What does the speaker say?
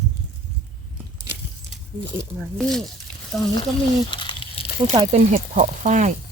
มีอีกไหมนี่ตรงนี้ก็มี สงสัยเป็นเห็ดเผาะฝ้าย